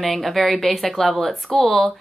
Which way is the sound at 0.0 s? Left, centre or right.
Centre.